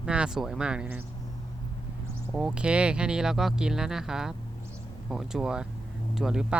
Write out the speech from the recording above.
หน้าสวยมากเลยนะครับ โอเค แค่นี้เราก็กินแล้วนะครับ โหจัว จัวหรือเปล่า